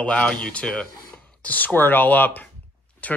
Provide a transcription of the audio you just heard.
Allow you to square it all up to